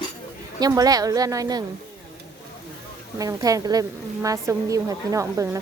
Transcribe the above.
ยังบ่แล้วเรือน้อยหนึ่ง แม่น้องแทนก็เลยมาชมวิวให้พี่น้องเบิ่งนะ